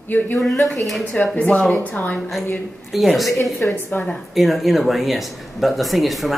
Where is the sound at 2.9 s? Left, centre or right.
Centre.